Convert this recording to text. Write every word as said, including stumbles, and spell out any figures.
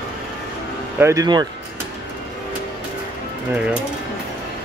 Uh, it didn't work. There you go.